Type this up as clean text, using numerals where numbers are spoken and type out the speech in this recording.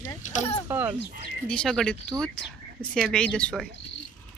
خالص خالص. دي شجرة توت بس هي بعيدة شوية.